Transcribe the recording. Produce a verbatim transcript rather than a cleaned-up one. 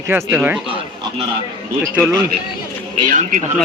দেখে আসতে হয়। তো চলুন। এই আংটি। আপনার।